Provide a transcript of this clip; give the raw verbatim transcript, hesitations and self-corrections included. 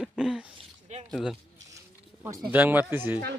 ব্যাং মারতেছি।